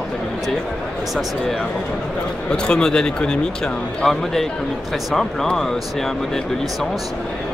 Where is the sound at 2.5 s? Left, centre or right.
Centre.